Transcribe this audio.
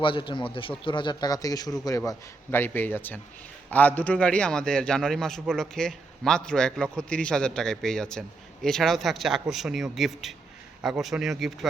বাজেটের মধ্যে 70,000 টাকা থেকে শুরু করে গাড়ি পেয়ে যাচ্ছেন। আর দুটো গাড়ি আমাদের জানুয়ারি মাস উপলক্ষে মাত্র 1,30,000 টাকায় পেয়ে যাচ্ছেন। এছাড়াও থাকছে আকর্ষণীয় গিফট, আকর্ষণীয় গিফট।